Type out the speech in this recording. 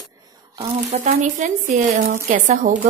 पता नहीं फ्रेंड्स ये कैसा होगा।